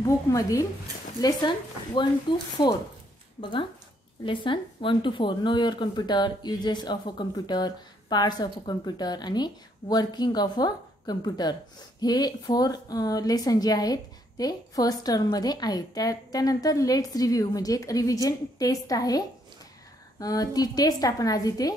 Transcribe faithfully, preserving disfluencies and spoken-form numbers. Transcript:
बुकमधील lesson one two four बघा lesson one to four know your computer uses of a computer parts of a computer आणि working of a computer हे four lesson जे आहेत ते first टर्ममध्ये आहेत त्या त्यानंतर let's review म्हणजे एक रिव्हिजन टेस्ट आहे ती टेस्ट आपण आज इथे.